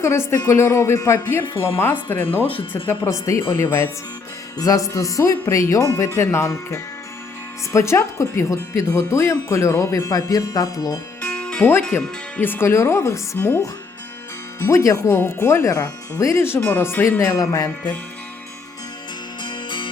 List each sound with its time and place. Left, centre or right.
0.0 s speech: left
3.0 s speech: left
4.5 s speech: left
11.2 s music: centre
11.6 s speech: left
14.6 s speech: left
19.4 s music: left